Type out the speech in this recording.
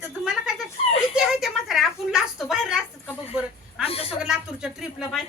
तर तुम्हाला काय किती आहे ते म्हातारे, आपण लाजतो, बाहेर असतात का बघ बरं. आमच्या सगळं लातूरच्या ट्रिपला बाय.